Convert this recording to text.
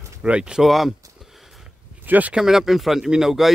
Right, so just coming up in front of me now, guys.